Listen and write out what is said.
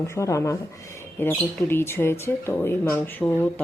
আর আমার এরকম একটু রিচ হয়েছে, তো এই মাংস।